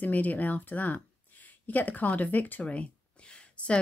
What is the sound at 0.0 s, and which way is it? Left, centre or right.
Speech, left.